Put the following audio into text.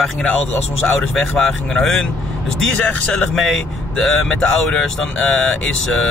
Wij gingen daar altijd als onze ouders weg waren, gingen we naar hun. Dus die zijn gezellig mee met de ouders. Dan is